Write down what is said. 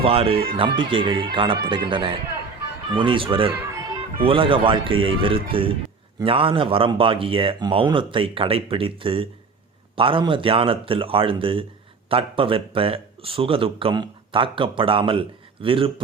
இவ்வாறு நம்பிக்கைகள் காணப்படுகின்றன. முனீஸ்வரர் உலக வாழ்க்கையை வெறுத்து ஞான வரம்பாகிய மௌனத்தை கடைப்பிடித்து பரம தியானத்தில் ஆழ்ந்து தட்பவெப்ப சுகதுக்கம் தாக்கப்படாமல் விருப்பு.